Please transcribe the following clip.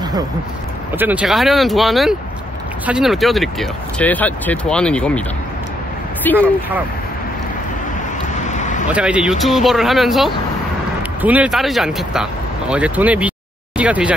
어쨌든 제가 하려는 도안은 사진으로 띄워드릴게요. 제 도안은 이겁니다. 띵! 사람. 제가 이제 유튜버를 하면서 돈을 따르지 않겠다. 이제 돈에 미끼가 되지.